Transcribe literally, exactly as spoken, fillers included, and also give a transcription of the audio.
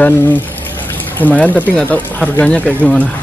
Dan lumayan, tapi nggak tahu harganya kayak gimana.